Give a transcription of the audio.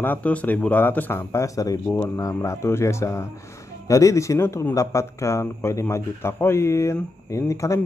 1200 sampai 1600 guys ya. Jadi di sini untuk mendapatkan koin 5 juta koin ini kalian